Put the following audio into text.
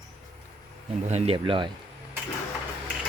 ยังบ่ทันเรียบร้อย